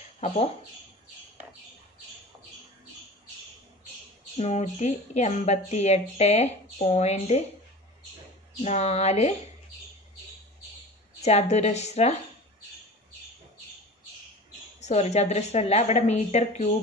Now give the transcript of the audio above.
അപ്പോൾ 188.4 ചതുരശ്ര, സോറി ചതുരശ്രല്ല, ഇവിടെ മീറ്റർ ക്യൂബ്.